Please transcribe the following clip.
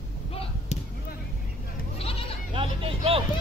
Yeah, Litesh, go.